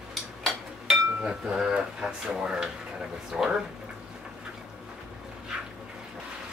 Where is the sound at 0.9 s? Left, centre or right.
Centre.